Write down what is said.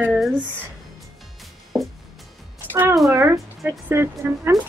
Is our exit and